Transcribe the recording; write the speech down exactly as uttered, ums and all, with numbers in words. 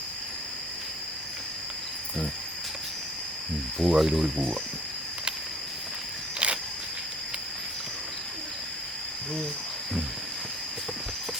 ഉം. പോവുക, അതിലൂടെ പോവുക.